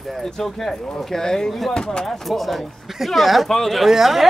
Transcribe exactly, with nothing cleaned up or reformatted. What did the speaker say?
It's okay. Okay? We wipe our asses. You don't have to apologize. Oh, yeah?